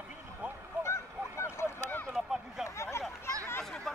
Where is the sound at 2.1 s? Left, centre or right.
Centre.